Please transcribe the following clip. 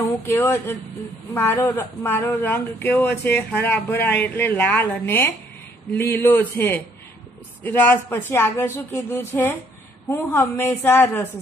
હું કેવો, મારો રંગ કેવો છે? હરાભરા એટલે લાલ અને લીલો છે. રસ. પછી આગળ શું કીધું છે? હું હંમેશા રસ.